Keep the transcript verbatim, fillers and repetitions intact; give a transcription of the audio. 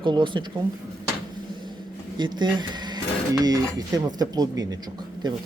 Колосничком іти і йтиме в теплообмінничок. Йтиме в.